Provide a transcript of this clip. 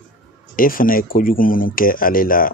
E fana ye kojugu minnu kɛ ale la.